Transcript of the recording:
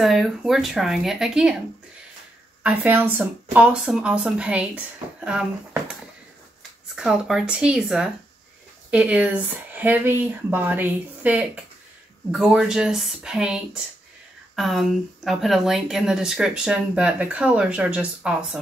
So we're trying it again. I found some awesome, awesome paint. It's called Arteza. It is heavy body, thick, gorgeous paint. I'll put a link in the description, but the colors are just awesome.